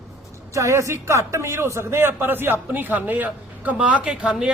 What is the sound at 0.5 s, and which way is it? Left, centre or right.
A man's voice, right.